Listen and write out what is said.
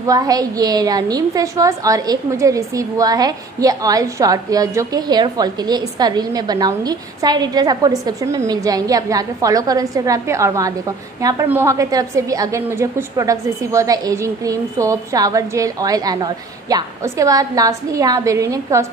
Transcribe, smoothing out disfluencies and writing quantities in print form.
हुआ है ये नीम फेस वॉश और एक मुझे रिसीव हुआ है ये ऑयल शॉट जो कि हेयर फॉल के लिए, इसका रील में बनाऊंगी। सारी डिटेल्स आपको डिस्क्रिप्शन में मिल जाएंगी, आप यहाँ के फॉलो करो इंस्टाग्राम पे और वहाँ देखो। यहाँ पर मोहा की तरफ से भी अगेन मुझे कुछ प्रोडक्ट्स रिसीव हुआ था, ageing cream, soap, shower gel, oil and all. या उसके बाद लास्टली यहाँ बेरिनियन।